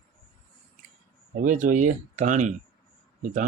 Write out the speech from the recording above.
હવે જોઈએ ધાણી.